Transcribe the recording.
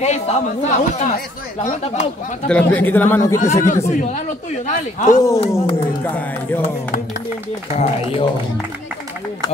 Vamos, una última. La última poco. Quita la mano, quítese, quítese. Dale lo tuyo, dale. Uy, cayó. Cayó.